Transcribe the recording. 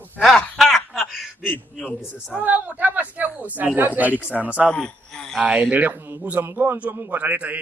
Bibi, nyonge sasa. Mungu akubariki sana. Sawa bibi? Endelea kumuuguza mgonjwa, Mungu ataleta yeye.